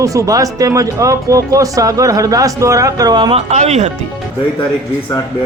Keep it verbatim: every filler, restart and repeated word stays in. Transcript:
સુભાષ તેમજ અપોકો સાગર હરદાસ દ્વારા કરવામાં આવી હતી. ગઈ તારીખ વીસ આઠ બે.